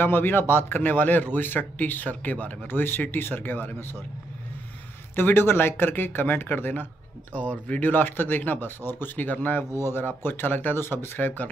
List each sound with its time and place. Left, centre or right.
0.0 s a man's voice: left
5.1 s a man's voice: left